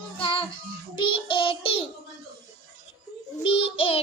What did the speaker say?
PAT BA.